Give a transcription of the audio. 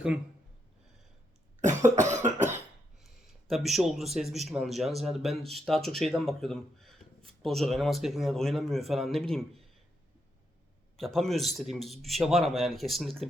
Takım da bir şey olduğunu sezmiştim anlayacağınız. Yani ben daha çok şeyden bakıyordum. Futbolcu oynaması gereken yerde oynamıyor falan, ne bileyim. Yapamıyoruz istediğimiz bir şey var ama yani kesinlikle.